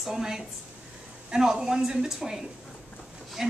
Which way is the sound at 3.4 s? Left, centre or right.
Centre.